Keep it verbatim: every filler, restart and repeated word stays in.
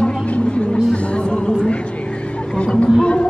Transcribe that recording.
Welcome home.